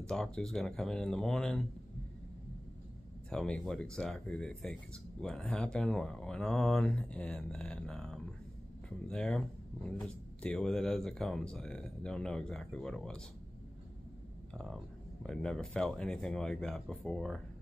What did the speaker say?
The doctor's gonna come in in the morning, tell me what exactly they think is going to happen, what went on, and then from there, we'll just deal with it as it comes. I don't know exactly what it was. I've never felt anything like that before.